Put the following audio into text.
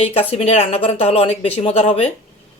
এই কাচ্চি বিরিয়ানি রান্না করেন তাহলে অনেক বেশি মজার হবে।